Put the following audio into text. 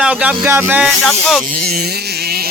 Now, Gab Gab and Apog.